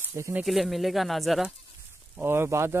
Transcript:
देखने के लिए मिलेगा नज़ारा। और बादल।